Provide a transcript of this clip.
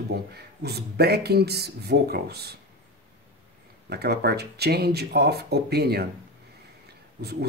Bom. Os backings vocals, naquela parte Change of Opinion. Os,